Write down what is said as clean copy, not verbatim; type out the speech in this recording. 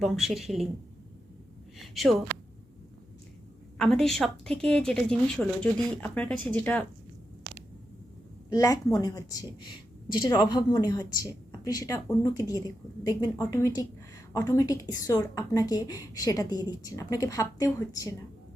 বংশের healing. So আমাদের সব থেকে যেটা জিনিস হলো, যদি আপনার কাছে যেটা ল্যাক মনে হচ্ছে, যেটার অভাব মনে হচ্ছে, আপনি সেটা অন্যকে দিয়ে দেখুন, দেখবেন অটোমেটিক অটোমেটিক ঈশ্বর আপনাকে সেটা দিয়ে দিচ্ছেন, আপনাকে ভাবতেও হচ্ছে না।